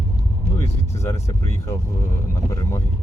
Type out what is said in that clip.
Ну і звідти зараз я приїхав на Перемоги.